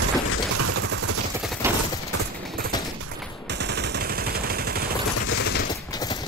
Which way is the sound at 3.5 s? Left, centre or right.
Right.